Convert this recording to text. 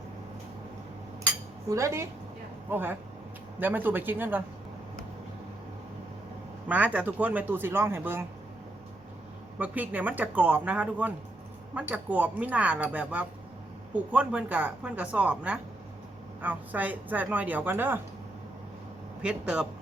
You ready? Yeah. โอเค เดี๋ยวแม่ตูไปคิดเงินก่อน มาจ้ะทุกคนแม่ตูสิลองให้เบิงบักพริกเนี่ยมันจะกรอบนะคะ ทุกคน มันจะกรอบไม่นานละแบบว่าผู้คนเพิ่นกะชอบนะ เอาใส่หน่อยเดียวกันเด้อเผ็ดเติบ